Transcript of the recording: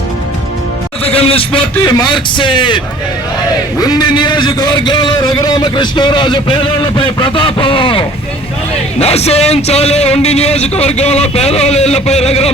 Communist party Marxist ఉండి నియోజకవర్గంలో రఘురామకృష్ణరాజు పేదోళ్లపై ప్రతాపం నశించాలి. ఉండి నియోజకవర్గంలో పేదోళ్లపై రఘురామ.